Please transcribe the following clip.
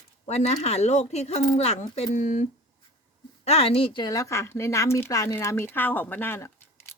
วันอาหารโลกที่ข้างหลังเป็น นี่เจอแล้วค่ะ ในน้ำมีปลาในน้ำมีข้าวของป้านาน่ะ